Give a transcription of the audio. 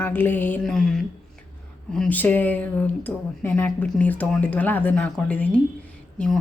ಆಗಲೇ ಏನು ಹುಣಸೆ ನೆನೆ ಹಾಕ್ಬಿಟ್ಟು ನೀರು ತೊಗೊಂಡಿದ್ವಲ್ಲ, ಅದನ್ನು ಹಾಕ್ಕೊಂಡಿದ್ದೀನಿ. ನೀವು.